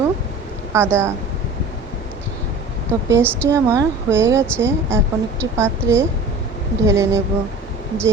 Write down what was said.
আদা। তো পেস্টটি আমার হয়ে গেছে, এখন একটি পাত্রে ঢেলে নেব। যে।